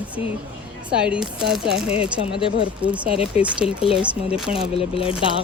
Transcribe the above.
साडीचाच आहे. ह्याच्यामध्ये भरपूर सारे पेस्टल कलर्समध्ये पण अवेलेबल आहे, डार्क.